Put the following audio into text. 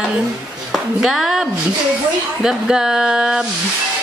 Gab! Gab, Gab!